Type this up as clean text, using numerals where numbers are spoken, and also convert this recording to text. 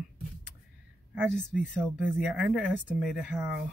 I just be so busy. I underestimated how